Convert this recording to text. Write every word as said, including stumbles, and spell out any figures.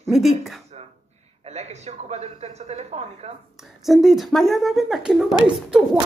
Mi dica. È lei che si occupa dell'utenza telefonica? Sentite, ma io da che lo vai sto qua.